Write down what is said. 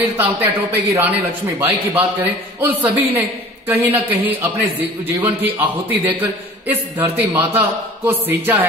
तांत्या टोपे की रानी लक्ष्मीबाई की बात करें, उन सभी ने कहीं ना कहीं अपने जीवन की आहुति देकर इस धरती माता को सींचा है।